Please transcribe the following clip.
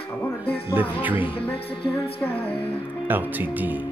Live Your Dream Ltd.